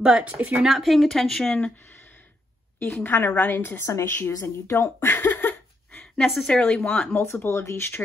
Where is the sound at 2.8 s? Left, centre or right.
Left.